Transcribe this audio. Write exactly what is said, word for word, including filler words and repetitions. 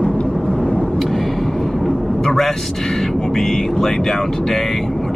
The rest will be laid down today, which